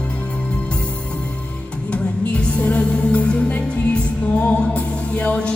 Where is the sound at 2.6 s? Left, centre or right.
Left.